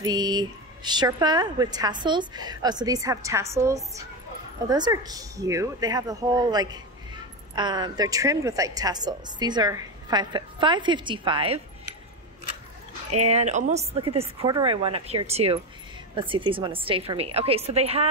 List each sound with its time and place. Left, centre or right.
0.0 s a woman's voice: centre
13.2 s a woman's voice: right